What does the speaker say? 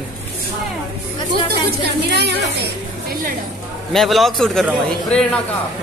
तू तो कुछ कर नहीं रहा यहाँ पे। मैं व्लॉग शूट कर रहा हूँ भाई। प्रेरणा का।